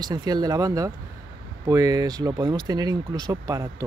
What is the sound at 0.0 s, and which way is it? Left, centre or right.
Speech, centre.